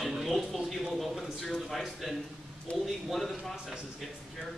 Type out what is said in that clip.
And multiple people have opened the serial device, then only one of the processes gets the character.